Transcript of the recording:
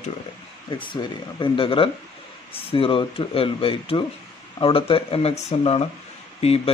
2 വരെ X vary ചെയ്യണം. അപ്പോൾ integral 0 to L by 2, അവിടുത്തെ എം എക്സ് എന്താണ്? പി.